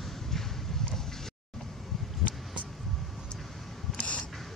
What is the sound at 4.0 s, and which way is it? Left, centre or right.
Camera, left.